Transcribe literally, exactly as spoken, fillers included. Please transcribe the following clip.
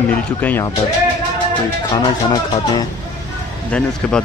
मिल चुके हैं यहाँ पर, कोई खाना शाना खाते हैं, then उसके बाद।